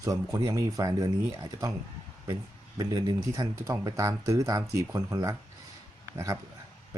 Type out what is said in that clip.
ส่วนคนที่ยังไม่มีแฟนเดือนนี้อาจจะต้องเป็นเดือนหนึ่งที่ท่านจะต้องไปตามตื้อตามจีบคนคนรัก นะครับ